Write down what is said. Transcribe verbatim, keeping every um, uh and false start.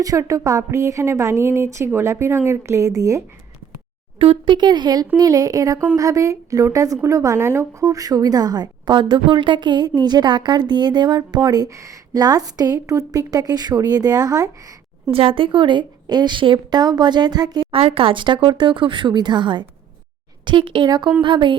ছোট্ট পাপড়ি এখানে বানিয়ে নিচ্ছি গোলাপি রঙের ক্লে দিয়ে। টুথপিকের হেল্প নিলে এরকমভাবে লোটাসগুলো বানানো খুব সুবিধা হয়। পদ্মফুলটাকে নিজের আকার দিয়ে দেওয়ার পরে লাস্টে টুথপিকটাকে সরিয়ে দেওয়া হয়, যাতে করে এর শেপটাও বজায় থাকে আর কাজটা করতেও খুব সুবিধা হয়। ঠিক এরকমভাবেই।